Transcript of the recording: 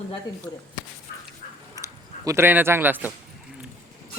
जातील पुढे. कुत्रा येणं चांगलं असतं.